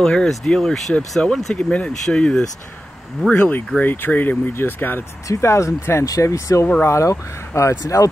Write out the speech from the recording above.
Harris dealership. So I want to take a minute and show you this really great trade-in we just got. It's a 2010 Chevy Silverado. It's an